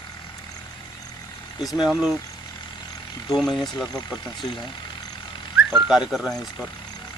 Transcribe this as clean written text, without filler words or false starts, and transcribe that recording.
इसमें हम लोग 2 महीने से लगभग प्रयत्नशील हैं और कार्य कर रहे हैं इस पर।